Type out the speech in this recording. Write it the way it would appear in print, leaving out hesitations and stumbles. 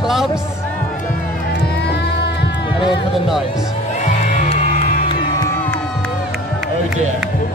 Clubs? Anyone for the knives? Oh dear.